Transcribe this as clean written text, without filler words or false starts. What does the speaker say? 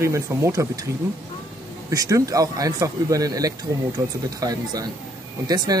Riemen vom Motor betrieben, bestimmt auch einfach über einen Elektromotor zu betreiben sein. Und das wäre